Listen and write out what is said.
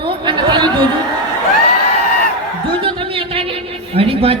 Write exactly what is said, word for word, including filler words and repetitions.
અને અત્યારે જોજો, જોજો તમે અત્યારે હરીભા.